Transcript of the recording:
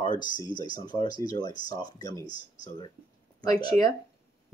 Hard seeds, like sunflower seeds, are like soft gummies, so they're not bad. Like chia?